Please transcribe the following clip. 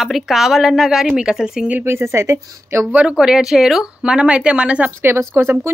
Fabric కావాలన్నా కానీ మీకు అసలు సింగిల్ పీసెస్ అయితే ఎవ్వరు కొరియర్ చేయరు. మనమైతే మన సబ్స్క్రైబర్స్ కోసం.